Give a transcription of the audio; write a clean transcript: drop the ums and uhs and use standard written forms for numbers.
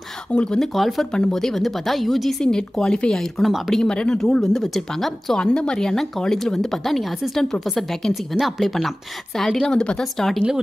உங்களுக்கு வந்து கால்ஃபர் பண்ணும்போதே வந்து பார்த்தா UGC net qualify ஆயிருக்கணும் அப்படிங்கிற மாதிரியான ரூல் வந்து வச்சிருப்பாங்க. ஸோ அந்த மாதிரியான காலேஜில் வந்து பார்த்தா நீங்கள் அசிஸ்டன்ட் ப்ரொஃபஸர் வேகன்சிக்கு வந்து அப்ளை பண்ணலாம். சேலரிலாம் வந்து பார்த்தா ஸ்டார்டிங்கில் ஒரு